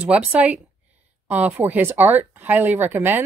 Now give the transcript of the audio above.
Website for his art. Highly recommend.